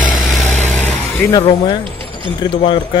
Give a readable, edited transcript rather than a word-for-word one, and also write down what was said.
तीन रो में एंट्री दोबारा करके।